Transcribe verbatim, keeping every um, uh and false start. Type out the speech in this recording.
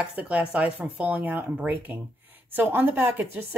The glass eyes from falling out and breaking. So on the back, it just says